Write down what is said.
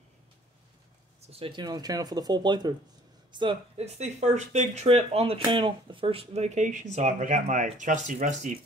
So stay tuned on the channel for the full playthrough. So it's the first big trip on the channel, the first vacation. So I forgot my trusty, rusty